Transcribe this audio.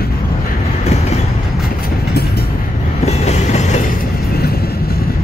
(no speech)